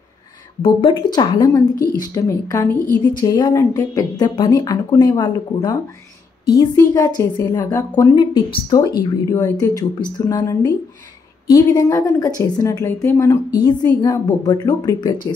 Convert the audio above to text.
బొబ్బట్లు చాలామందికి ఇష్టమే, కానీ ఇది చేయాలంటే పెద్ద పని అనుకునే వాళ్ళు కూడా ఈజీగా చేసేలాగా కొన్ని టిప్స్తో ఈ వీడియో అయితే చూపిస్తున్నానండి. ఈ విధంగా కనుక చేసినట్లయితే మనం ఈజీగా బొబ్బట్లు ప్రిపేర్.